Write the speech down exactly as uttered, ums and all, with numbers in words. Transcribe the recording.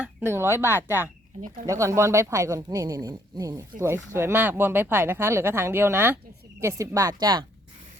หนึ่งร้อยบาทจ้ะ อันนี้ก็ เดี๋ยวก่อนบอนใบไผ่ก่อนนี่นี่นี่นี่นี่สวยสวยมากบอนใบไผ่นะคะ เหลือกระถางเดียวนะเจ็ดสิบบาทจ้ะ